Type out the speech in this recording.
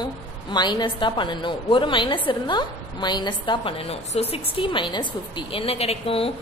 Minus தான் பண்ணணும். ஒரு மைனஸ் இருந்தா மைனஸ் தான் பண்ணணும். ஸோ 60 மைனஸ் 50 என்ன கிடைக்கும்?